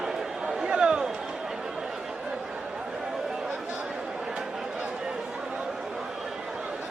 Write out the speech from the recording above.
কি হলো?